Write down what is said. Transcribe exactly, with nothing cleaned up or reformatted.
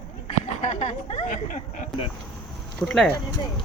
कुठला आहे?